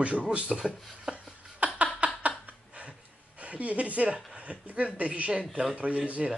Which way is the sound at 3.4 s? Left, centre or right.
Right.